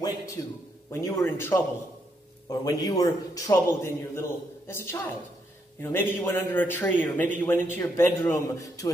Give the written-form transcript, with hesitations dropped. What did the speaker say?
Went to when you were in trouble, or when you were troubled in your little, as a child? You know, maybe you went under a tree, or maybe you went into your bedroom to a